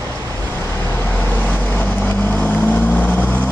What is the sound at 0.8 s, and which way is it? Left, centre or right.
Vehicle, left.